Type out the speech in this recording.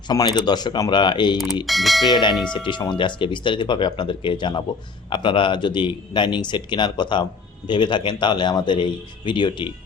সম্মানিত দর্শক, আমরা এই ভিক্টোরিয়া ডাইনিং সেটটি সম্বন্ধে আজকে বিস্তারিতভাবে আপনাদেরকে জানাবো। আপনারা যদি ডাইনিং সেট কেনার কথা ভেবে থাকেন তাহলে আমাদের এই ভিডিওটি